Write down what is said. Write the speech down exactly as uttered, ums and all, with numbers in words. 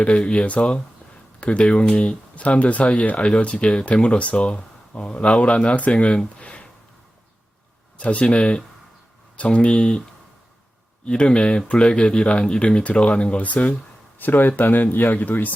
의해서 그 내용이 사람들 사이에 알려지게 됨으로써 어, 라오라는 학생은 자신의 정리 이름에 블랙웰이란 이름이 들어가는 것을 싫어했다는 이야기도 있습니다.